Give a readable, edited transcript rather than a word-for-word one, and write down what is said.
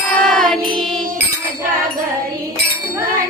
माझ्या घरी अंगणी.